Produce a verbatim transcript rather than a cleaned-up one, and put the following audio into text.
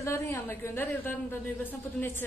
Eldarın yanına göndər. Eldarın da növbəsinə bu da neçə.